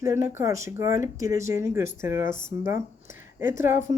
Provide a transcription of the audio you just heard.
Karşı galip geleceğini gösterir aslında. Etrafında.